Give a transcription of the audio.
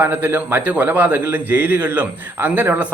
മറ്റ് കൊലപാതകങ്ങളിലും ജയിലുകളിലും അങ്ങനെയുള്ള.